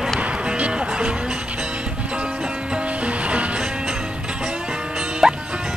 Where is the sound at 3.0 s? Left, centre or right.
Right.